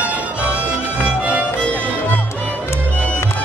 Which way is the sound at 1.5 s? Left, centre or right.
Left.